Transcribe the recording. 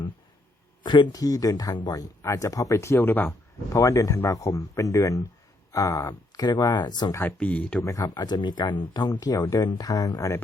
เคลื่อนที่เดินทางบ่อย อาจจะเพราะไปเที่ยวหรือเปล่า เพราะว่าเดือนธันวาคมเป็นเดือน เขาเรียกว่าส่งท้ายปีถูกไหมครับ อาจจะมีการท่องเที่ยวเดินทางอะไร